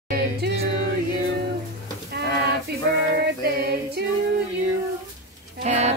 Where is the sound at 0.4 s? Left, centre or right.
Right.